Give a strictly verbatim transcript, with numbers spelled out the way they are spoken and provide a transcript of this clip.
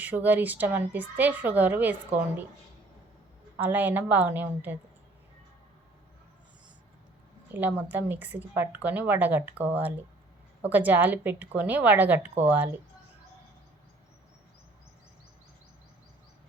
Sugar ఇష్టం అనిపిస్తే sugar వేసుకోండి, అలా అయినా బాగానే ఉంటుంది. ఇలా మొత్తం మిక్సీకి పట్టుకొని వడగట్టుకోవాలి. ఒక జాలి పెట్టుకొని వడగట్టుకోవాలి.